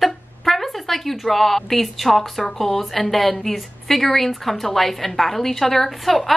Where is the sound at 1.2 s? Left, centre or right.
Centre.